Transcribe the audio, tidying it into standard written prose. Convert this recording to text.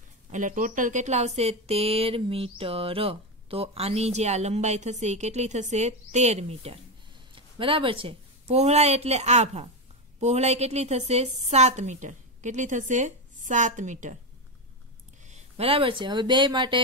એટલે ટોટલ કેટલા આવશે? 13 મીટર. તો આની જે આ લંબાઈ થશે એ કેટલી થશે? 13 મીટર. બરાબર છે. પહોળાઈ એટલે આ ભાગ, પહોળાઈ કેટલી થશે? 7 મીટર. કેટલી થશે? 7 મીટર. બરાબર છે. હવે બે માટે.